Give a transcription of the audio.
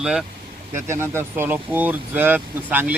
त्याच्यानंतर सोलापूर, जत, सांगली.